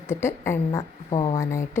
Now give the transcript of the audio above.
എടുത്തിട്ട് എണ്ണ പോവാനായിട്ട്.